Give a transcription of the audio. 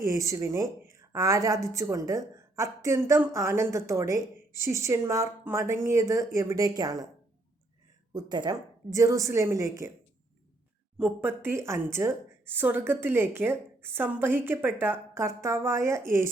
യേശുവിനെ ആരാധിച്ചുകൊണ്ട് അത്യന്തം ആനന്ദത്തോടെ ശിഷ്യന്മാർ മടങ്ങിയത് എവിടേക്കാണ്? ഉത്തരം: ജെറൂസലേമിലേക്ക്. 35. സ്വർഗത്തിലേക്ക് സംവഹിക്കപ്പെട്ട കർത്താവായ യേശു.